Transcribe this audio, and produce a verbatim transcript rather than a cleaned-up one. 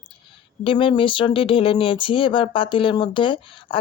ডিমের মিশ্রণটি ঢেলে নিয়েছি। এবার পাতিলের মধ্যে।